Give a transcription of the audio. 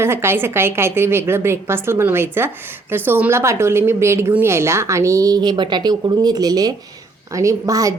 सकाळी सकाळी काहीतरी वेगळं ब्रेकफास्ट बनवायचं. तर सोहमला पाठवले मी ब्रेड घेऊन यायला आणि हे बटाटे उकडून घेतलेले आणि.